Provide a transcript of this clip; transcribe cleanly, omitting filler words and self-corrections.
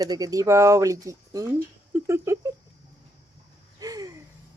அதுக்கு தீபாவளிக்கு.